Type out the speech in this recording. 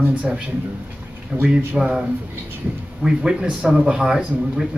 Inception. And we've witnessed some of the highs and we've witnessed